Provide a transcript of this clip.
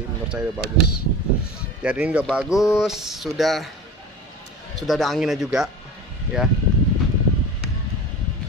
Menurut saya udah bagus. Jadi ini udah bagus, sudah ada anginnya juga ya.